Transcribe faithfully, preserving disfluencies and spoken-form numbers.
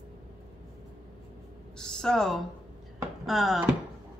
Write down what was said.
So, um,